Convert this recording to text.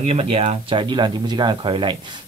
於乜嘢啊？就係呢兩點之間嘅距離。